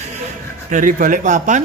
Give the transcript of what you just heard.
Dari Balikpapan.